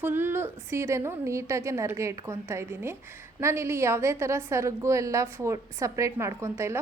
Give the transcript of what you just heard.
Full ಸೀರೆನೂ ನೀಟಾಗಿ ನೆರಿಗೆ ಇಟ್ಕೊತಾ ಇದ್ದೀನಿ. ನಾನಿಲ್ಲಿ ಯಾವುದೇ ಥರ ಸೆರಗು ಎಲ್ಲ ಸಪ್ರೇಟ್ ಮಾಡ್ಕೊತಾ ಇಲ್ಲ.